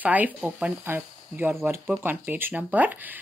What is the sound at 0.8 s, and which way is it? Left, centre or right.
Speech, right.